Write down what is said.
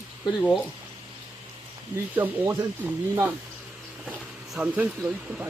그리고 2.5cm 미만 3cm도 있고 다.